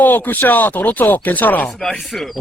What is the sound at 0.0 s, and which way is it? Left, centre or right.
Speech, left.